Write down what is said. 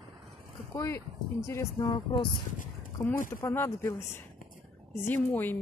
Какой интересный вопрос. Кому это понадобилось зимой?